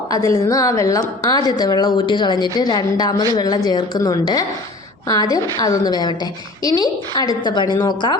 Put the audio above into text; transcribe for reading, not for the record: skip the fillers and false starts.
അതിൽ നിന്ന് ആ വെള്ളം, ആദ്യത്തെ വെള്ളം ഊറ്റി കളഞ്ഞിട്ട് രണ്ടാമത് വെള്ളം ചേർക്കുന്നുണ്ട്. ആദ്യം അതൊന്ന് വേവട്ടെ. ഇനി അടുത്ത പണി നോക്കാം.